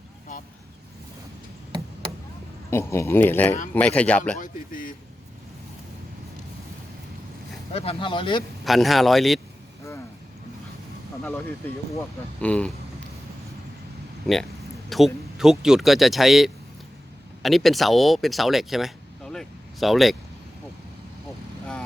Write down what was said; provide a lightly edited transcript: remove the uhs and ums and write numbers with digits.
ครับ โอ้โหนี่แรงไม่ขยับเลย 100ซีซีได้1,500 ลิตร 1,500 ลิตร เออ1,500 ซีซีอ้วกเลย เนี่ยทุกจุดก็จะใช้ อันนี้เป็นเสาเหล็กใช่ไหม เสาเหล็ก เสาเหล็ก หก